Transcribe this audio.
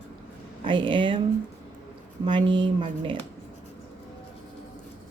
I am money magnet.